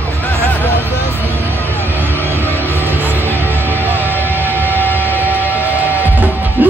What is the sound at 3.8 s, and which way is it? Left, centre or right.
Music, right.